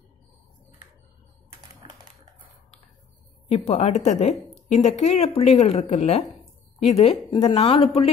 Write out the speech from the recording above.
இப்போ அடுத்தது இந்த கீழே புள்ளிகள் இருக்குல்ல, இது இந்த 4 புள்ளி.